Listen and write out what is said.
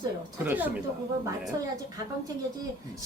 그렇습니다. 찾으려고 그걸 네. 맞춰야지 가방 챙겨야지.